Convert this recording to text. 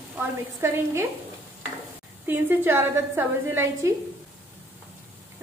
और मिक्स करेंगे। 3 से 4 अदद सब्ज़ इलायची।